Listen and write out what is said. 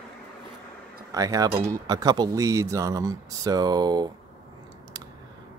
I have a couple leads on them, so.